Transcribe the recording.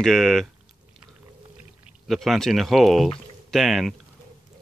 The plant in a hole, then.